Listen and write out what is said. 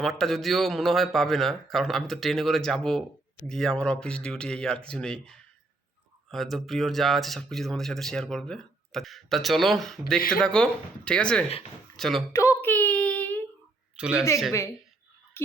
আমারটা যদিও মনে হয় পাবে না, কারণ আমি তো ট্রেনে করে যাব, গিয়ে আমার অফিস ডিউটি, এই আর কিছু নেই। হয়তো প্রিয়র যা আছে সব কিছু তোমাদের সাথে শেয়ার করবে। তা চলো দেখতে থাকো, ঠিক আছে? চলো। টুকি কি চলে আসছে। দেখবে?